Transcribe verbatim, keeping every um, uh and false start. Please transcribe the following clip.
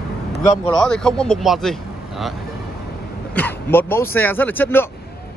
Gầm của nó thì không có mục mọt gì. Đấy. Một mẫu xe rất là chất lượng.